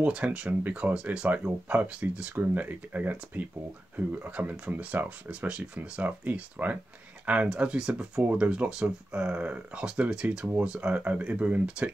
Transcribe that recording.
More tension because it's like you're purposely discriminating against people who are coming from the south, especially from the southeast, right? And as we said before, there was lots of hostility towards the Igbo in particular.